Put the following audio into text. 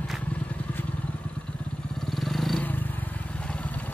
(no speech)